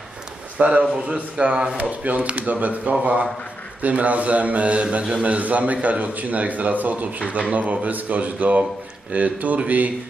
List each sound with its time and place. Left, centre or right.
0.6 s a man's voice: right
1.0 s speech: right
1.5 s a man's voice: right
1.8 s a man's voice: right
7.2 s a man's voice: right
7.5 s a man's voice: right